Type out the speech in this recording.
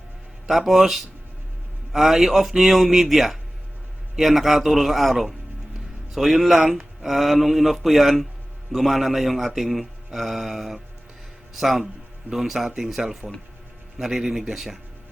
Tapos, i-off niyo yung media. Yan, nakaturo sa arrow. So, yun lang. Nung in-off ko yan, gumana na yung ating sound doon sa ating cellphone. Naririnig na siya.